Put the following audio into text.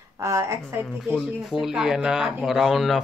এক সাইড থেকে ফুল ফুল ইয়ে না, রাউন্ড না।